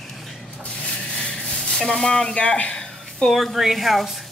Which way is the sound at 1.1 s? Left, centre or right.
Centre.